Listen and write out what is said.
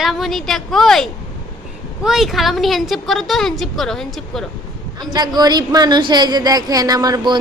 খালামণিটা কই কই? খালামণি হ্যান্ডশেক করো তো, হ্যান্ডশেক করো, হ্যান্ডশেক করো। আমরা গরিব মানুষ, এই যে দেখেন আমার বোন।